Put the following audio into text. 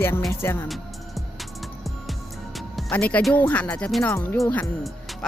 ยงแม่เสียงอัน วันนี้ก็อยู่หันล่ะจ้ะพี่น้องอยู่หันประ